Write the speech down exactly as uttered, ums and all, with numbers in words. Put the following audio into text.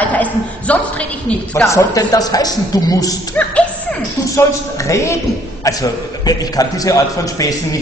Weiter essen, sonst rede ich nichts. Was soll denn das heißen, du musst? Na, essen! Du sollst reden. Also, ich kann diese Art von Späßen nicht.